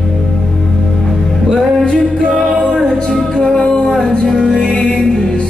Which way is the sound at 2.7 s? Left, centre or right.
Centre.